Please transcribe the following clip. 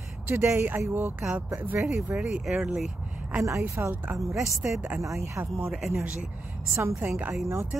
Today I woke up very, very early and I felt I'm rested and I have more energy. Something I noticed.